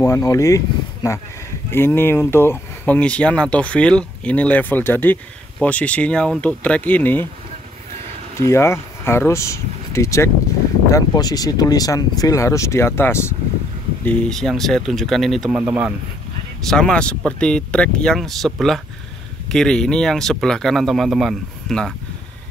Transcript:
Oli. Nah, ini untuk pengisian atau fill, ini level. Jadi posisinya untuk trek ini dia harus dicek dan posisi tulisan fill harus di atas. Di yang saya tunjukkan ini teman-teman. Sama seperti trek yang sebelah kiri, ini yang sebelah kanan teman-teman. Nah,